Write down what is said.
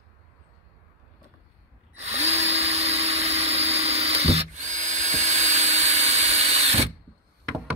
(no speech)